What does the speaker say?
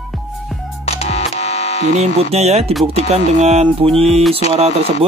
Ini inputnya ya, dibuktikan dengan bunyi suara tersebut.